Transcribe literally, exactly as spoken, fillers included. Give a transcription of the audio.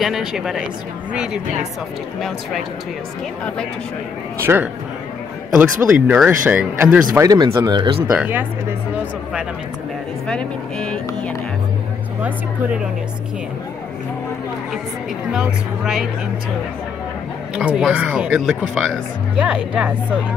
Ugandan shea butter is really, really soft. It melts right into your skin. I'd like to show you. Sure. It looks really nourishing, and there's vitamins in there, isn't there? Yes, there's lots of vitamins in there. There's vitamin A, E, and F. So once you put it on your skin, it's, it melts right into, into Oh, wow. your skin. It liquefies. Yeah, it does. So it